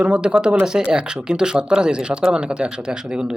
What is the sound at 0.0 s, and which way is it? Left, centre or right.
Speech, centre.